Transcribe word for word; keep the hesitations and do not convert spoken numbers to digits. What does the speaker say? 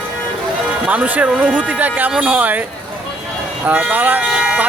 মানুষের অনুভূতিটা কেমন হয়, আহ, তারা।